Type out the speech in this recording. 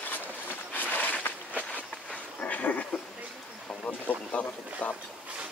ខ្ញុំរត់ទុំតាប់តាប់។